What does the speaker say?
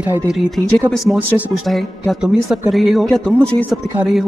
दिखाई दे रही थी। जेकब इस मॉन्स्टर से पूछता है, क्या तुम ये सब कर रहे हो? क्या तुम मुझे ये सब दिखा रहे हो?